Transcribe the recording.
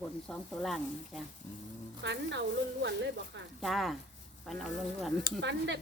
บนสองตัวล่างจ้า ฝันเอาล้วนๆเลยบอกค่ะ จ้าฟันเอาล้วน ฝันได้